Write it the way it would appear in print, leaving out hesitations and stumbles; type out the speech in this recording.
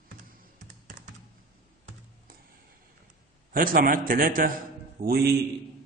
هيطلع معاك 3.